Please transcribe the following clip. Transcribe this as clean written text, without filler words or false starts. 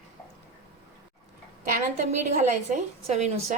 त्यानंतर मीठ घालायचं आहे चवीनुसार.